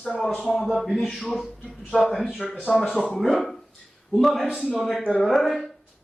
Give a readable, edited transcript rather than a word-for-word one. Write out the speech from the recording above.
Sistem var Osmanlı'da, bilinç, şuur, Türklük zaten hiç yok, esamesi okunuyor. Bunların hepsinin örnekleri vererek.